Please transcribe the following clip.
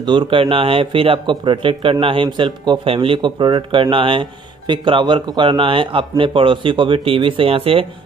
दूर करना है। फिर आपको प्रोटेक्ट करना है हिमसेल्फ को, फैमिली को प्रोटेक्ट करना है। फिर क्रावर को करना है, अपने पड़ोसी को भी टीबी से यहाँ से।